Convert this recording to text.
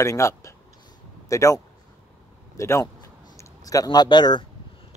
Up. They don't. They don't. It's gotten a lot better.